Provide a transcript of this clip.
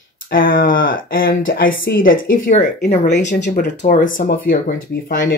And I see that if you're in a relationship with a Taurus, some of you are going to be finding